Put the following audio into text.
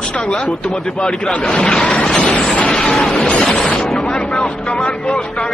குத்து மதிப்பா அடிக்கிறாங்க. Command post, command post. நாங்க.